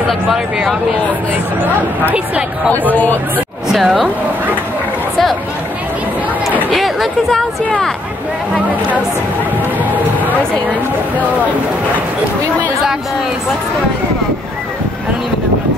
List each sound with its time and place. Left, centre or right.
2.1 s speech: right
2.9 s speech: left
3.7 s speech: centre
6.7 s chatter: centre